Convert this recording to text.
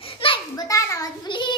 नहीं बताना मत प्लीज।